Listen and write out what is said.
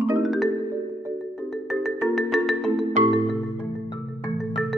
(no speech)